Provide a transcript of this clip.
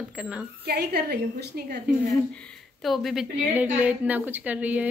मत करना। क्या ही कर रही हूँ, कुछ नहीं कर रही हूँ यार। तो अभी भी मेरे लिए इतना कुछ कर रही है।